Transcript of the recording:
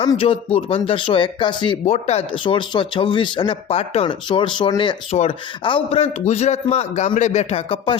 જામજોધપુર 1581, બોટાદ 1626 અને પાટણ 1616. આ ઉપરાંત ગુજરાતમાં ગામડે બેઠા કપાસ.